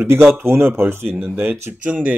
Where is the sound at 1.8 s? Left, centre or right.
Right.